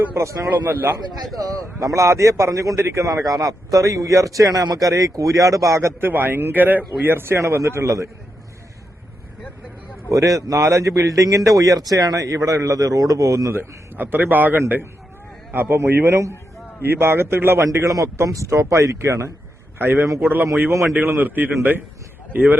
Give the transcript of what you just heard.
പ്രശ്നങ്ങളൊന്നുമല്ല, നമ്മൾ ആദ്യമേ പറഞ്ഞുകൊണ്ടിരിക്കുന്നതാണ്. കാരണം അത്രയും ഉയർച്ചയാണ്. നമുക്കറിയാം, ഈ കൂരിയാട് ഭാഗത്ത് ഭയങ്കര ഉയർച്ചയാണ് വന്നിട്ടുള്ളത്. ഒരു 4-5 ബിൽഡിങ്ങിന്റെ ഉയർച്ചയാണ് ഇവിടെ ഉള്ളത്, റോഡ് പോകുന്നത്. അത്രയും ഭാഗമുണ്ട്. അപ്പോൾ മുഴുവനും ഈ ഭാഗത്തുള്ള വണ്ടികൾ മൊത്തം സ്റ്റോപ്പായിരിക്കുകയാണ്. ഹൈവേ കൂടെയുള്ള മുഴുവൻ വണ്ടികൾ നിർത്തിയിട്ടുണ്ട്. ഇവർ.